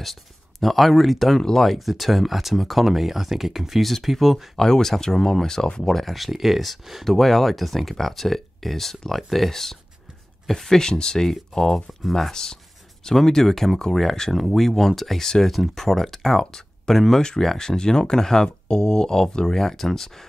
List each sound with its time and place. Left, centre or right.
0.0 s speech: centre
5.9 s speech: centre